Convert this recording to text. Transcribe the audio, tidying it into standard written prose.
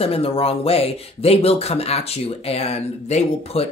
them in the wrong way, they will come at you and they will put